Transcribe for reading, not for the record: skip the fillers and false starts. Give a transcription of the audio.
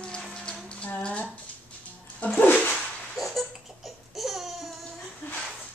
A boo.